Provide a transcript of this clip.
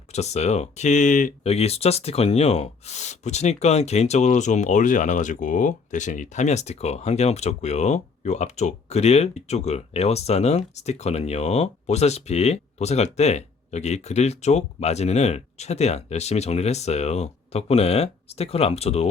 붙였어요. 특히 여기 숫자 스티커는요, 붙이니까 개인적으로 좀 어울리지 않아가지고 대신 이 타미야 스티커 한 개만 붙였고요. 요 앞쪽 그릴 이쪽을 에워싸는 스티커는요, 보시다시피 도색할 때 여기 그릴 쪽 마진을 최대한 열심히 정리를 했어요. 덕분에 스티커를 안 붙여도